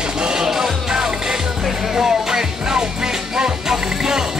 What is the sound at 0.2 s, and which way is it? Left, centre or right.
Music, centre.